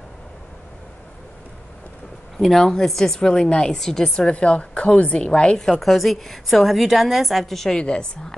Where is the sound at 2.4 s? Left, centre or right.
Centre.